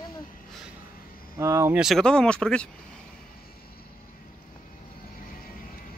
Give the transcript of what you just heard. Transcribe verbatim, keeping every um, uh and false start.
А, у меня все готово, можешь прыгать.